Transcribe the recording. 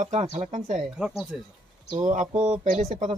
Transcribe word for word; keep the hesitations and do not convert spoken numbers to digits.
आप कहाँ खलकन से आए? खलकन से। तो आपको पहले से पता?